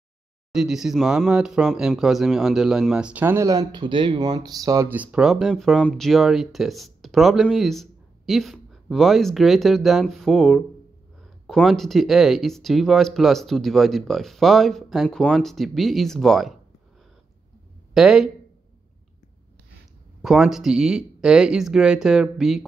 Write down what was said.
This is Mohammad from Kazemi underline math channel, and today we want to solve this problem from GRE test. The problem is, if y is greater than 4, quantity A is 3y plus 2 divided by 5 and quantity B is y. A quantity E, A is greater, B.